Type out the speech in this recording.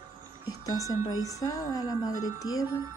Estás enraizada a la Madre Tierra.